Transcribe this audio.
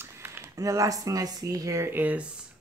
And the last thing I see here is